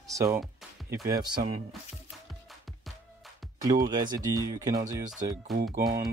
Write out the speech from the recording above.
So if you have some glue residue, you can also use the GooGone